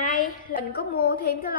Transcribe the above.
Mình có mua thêm cái.